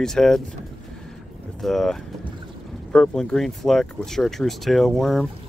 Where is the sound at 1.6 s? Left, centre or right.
Centre.